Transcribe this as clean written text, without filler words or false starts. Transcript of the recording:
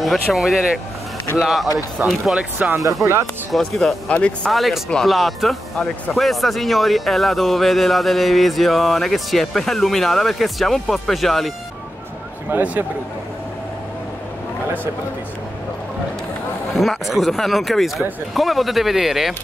Vi facciamo vedere un po' Alexanderplatz. Con la scritta Alex Platt. Questa, signori, è la dove della televisione che si è appena illuminata perché siamo un po' speciali. Sì, ma Alessio è brutto. Alessio è bruttissimo. Ma scusa, ma non capisco. Come potete vedere,